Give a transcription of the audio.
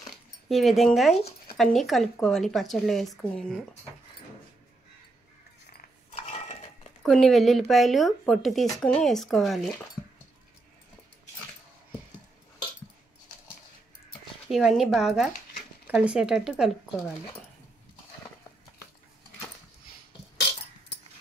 ఈ విధంగా అన్నీ కలుపుకోవాలి పచ్చడిలో వేసుకునేవి. కొన్ని వెల్లుల్లిపాయలు పొట్టు తీసుకుని వేసుకోవాలి. ఇవన్నీ బాగా కలిసేటట్టు కలుపుకోవాలి.